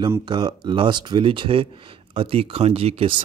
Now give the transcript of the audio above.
का last village है अतीक खान जी के।